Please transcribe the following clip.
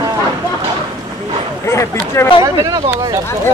पीछे।